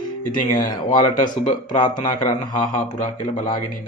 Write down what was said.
ඉතින් ඔයාලට සුබ ප්‍රාර්ථනා කරන්න හා හා පුරා කියලා බලාගෙන ඉන්න.